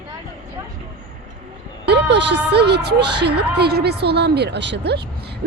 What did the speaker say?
Grip aşısı 70 yıllık tecrübesi olan bir aşıdır.